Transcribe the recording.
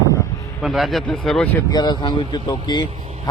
पण राज्यातल्या सर्व शेतकऱ्याला सांगू इच्छितो की.